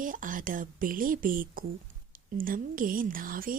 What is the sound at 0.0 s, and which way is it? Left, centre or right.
A woman's voice, right.